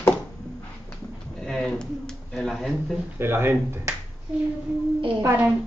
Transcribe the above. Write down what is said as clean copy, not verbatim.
El agente. El agente. Para.